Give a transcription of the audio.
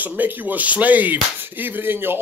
Make you a slave, even in your